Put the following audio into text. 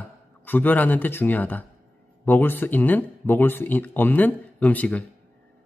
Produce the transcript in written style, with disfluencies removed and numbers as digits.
구별하는 데 중요하다. 먹을 수 있는, 먹을 수 없는 음식을.